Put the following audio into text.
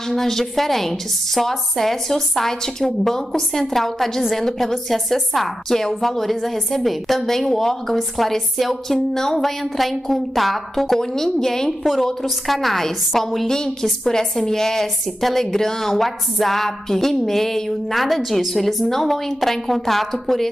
Diferentes. Só acesse o site que o Banco Central está dizendo para você acessar, que é o Valores a Receber. Também o órgão esclareceu que não vai entrar em contato com ninguém por outros canais, como links por SMS, Telegram, WhatsApp, e-mail, nada disso. Eles não vão entrar em contato por